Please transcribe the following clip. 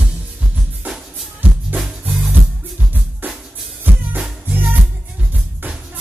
(no speech)